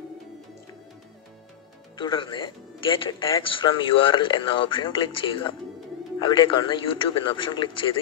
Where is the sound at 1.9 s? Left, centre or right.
Centre.